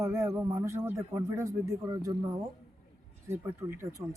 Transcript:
এবং মানুষের মধ্যে কনফিডেন্স বৃদ্ধি করার জন্য সেই পেট্রোলিংটা চলছে।